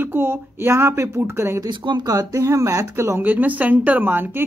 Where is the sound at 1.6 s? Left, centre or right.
Right.